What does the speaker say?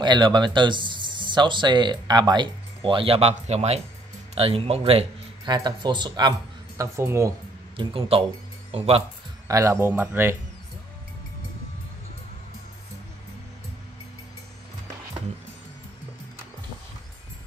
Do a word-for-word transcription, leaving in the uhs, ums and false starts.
L ba mươi tư sáu C A bảy của Japan theo máy. Đây là những bóng rề, hai tăng phô xuất âm, tăng phô nguồn, những con tụ, vân vân. Đây là bộ mạch rề.